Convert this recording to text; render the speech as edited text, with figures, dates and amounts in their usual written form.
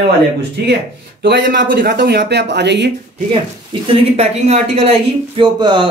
वाले हैं कुछ, ठीक है। तो गाइस मैं आपको दिखाता हूँ, यहाँ पे आप आ जाइए, ठीक है। इस तरह की पैकिंग आर्टिकल आएगी, प्योर।